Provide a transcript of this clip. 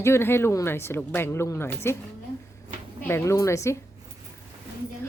ยื่นให้ลุงหน่อยสิลูกแบ่งลุงหน่อยสิ แบ่งลุงหน่อยสิ ลุงจะ